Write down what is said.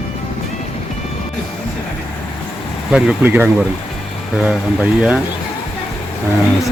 எல்லாம் இங்கே குளிக்கிறாங்க பாருங்க. பையன்.